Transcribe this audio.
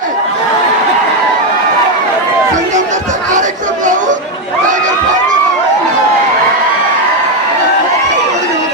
संगमनेरचा कार्यक्रम लावून टायगर.